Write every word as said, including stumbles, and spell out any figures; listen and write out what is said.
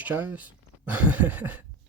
Прощаюсь.